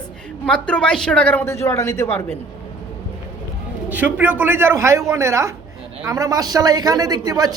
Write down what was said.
মাত্র 2200 টাকার মধ্যে জোড়াটা নিতে পারবেন। সুপ্রিয় কলিজার ভাই বোনেরা, আমরা মার্শাল্লাহ এখানে দেখতে পাচ্ছি।